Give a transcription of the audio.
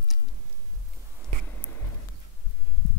(no speech)